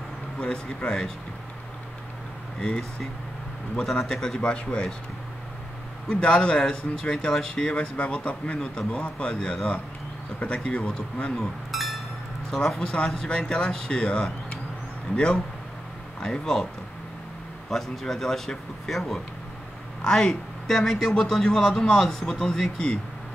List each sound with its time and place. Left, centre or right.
0.4 s a man's voice: centre
3.7 s a man's voice: centre
6.0 s a man's voice: centre
10.4 s speech: left
11.3 s a sound: centre
12.6 s a man's voice: centre
16.2 s a man's voice: centre
17.6 s a man's voice: centre